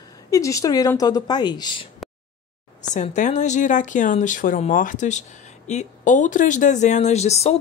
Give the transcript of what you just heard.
e destruíram todo o país. Centenas de iraquianos foram mortos e outras dezenas de soldados.